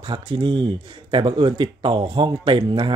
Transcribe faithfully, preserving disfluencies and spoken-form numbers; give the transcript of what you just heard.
พักที่นี่ แต่บังเอิญติดต่อห้องเต็มนะฮะ